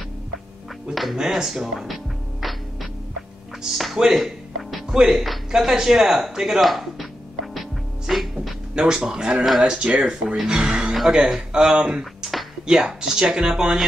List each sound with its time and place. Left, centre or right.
1.1 s speech: centre
2.4 s music: centre
3.6 s speech: centre
4.0 s music: centre
5.0 s speech: centre
5.6 s speech: centre
6.6 s speech: centre
8.1 s music: centre
8.7 s speech: centre
12.2 s music: centre
12.6 s speech: centre